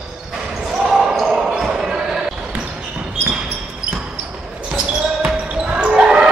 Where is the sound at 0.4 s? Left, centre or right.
Centre.